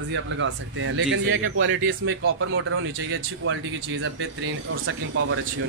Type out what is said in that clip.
आप लगा सकते हैं, लेकिन यह है कि क्वालिटी इसमें कॉपर मोटर होनी चाहिए, अच्छी क्वालिटी की चीज़ है, बेहतरीन और सकिंग पावर अच्छी होनी।